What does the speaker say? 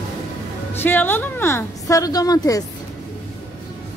Şey alalım mı? Sarı domates.